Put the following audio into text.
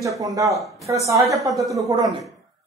ఇక్కడ సహజ పద్ధతులు కూడా ఉన్నాయి.